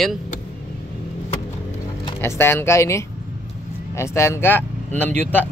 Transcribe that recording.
STNK ini. STNK 6 juta.